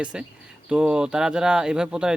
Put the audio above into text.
তো তারা যারা এভাবে প্রতারিত।